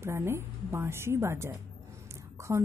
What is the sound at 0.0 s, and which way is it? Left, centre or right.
A woman's voice, right.